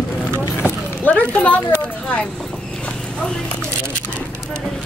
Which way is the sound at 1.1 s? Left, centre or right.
Left.